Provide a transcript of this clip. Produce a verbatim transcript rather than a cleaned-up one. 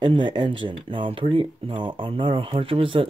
In the engine. Now I'm pretty, no, I'm not a hundred percent.